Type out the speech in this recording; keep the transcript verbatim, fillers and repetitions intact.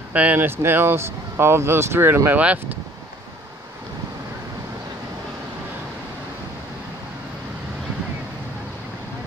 Hyannis Nails, all of those three are to my left.